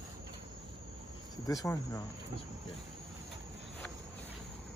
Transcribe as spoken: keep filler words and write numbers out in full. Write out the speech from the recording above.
Is it this one? No, this one. Yeah.